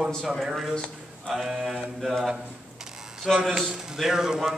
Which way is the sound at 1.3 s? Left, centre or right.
Centre.